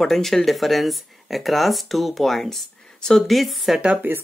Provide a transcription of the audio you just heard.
Potential difference across 2 points. So this setup is